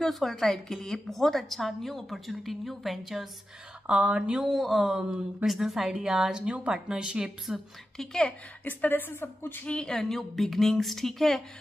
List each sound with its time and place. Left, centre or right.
0.0 s a woman's voice: centre
3.8 s speech: right
4.4 s a woman's voice: centre
7.4 s a woman's voice: centre
8.6 s a woman's voice: left
9.7 s a woman's voice: centre